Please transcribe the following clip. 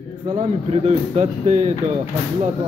Салами передают Датте, это Хасбулату.